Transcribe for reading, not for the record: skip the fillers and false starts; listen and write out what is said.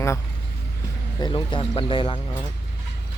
เอา ได้ลงจากบันไดหลังเอาครับ